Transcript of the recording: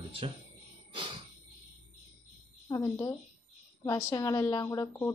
അതിന്റെ വശങ്ങളെല്ലാം കൂടെ.